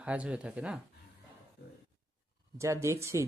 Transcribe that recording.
ভাঁজ হয়ে থাকে না? যা দেখছি।